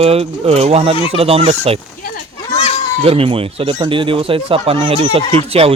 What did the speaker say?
वाहनात सुद्धा जाऊन बसतायत गरमीमुळे. सध्या थंडीचे दिवस आहेत, सापांना ह्या दिवसात हीटची आवश्यकता.